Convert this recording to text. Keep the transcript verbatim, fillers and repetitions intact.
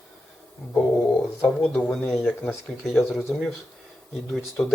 Бо з заводу вони, як наскільки я зрозумів, йдуть сто.